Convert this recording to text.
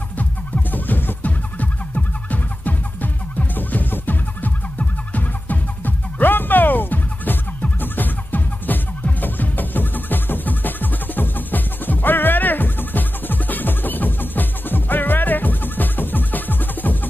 Rumble! Are you ready? Are you ready?